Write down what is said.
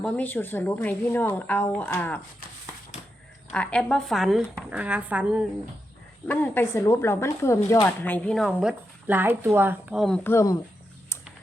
บ่มีชุดสรุปให้พี่น้องเอา แอดบ่ฝันนะคะฝัน มันไปสรุปแล้วมันเพิ่มยอดให้พี่น้องเบิดหลายตัวเพิ่ม